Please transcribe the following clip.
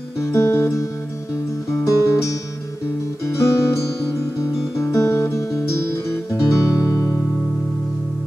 (no speech)